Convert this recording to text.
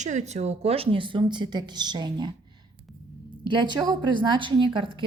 У кожній сумці та кишені. Для чого призначені картки?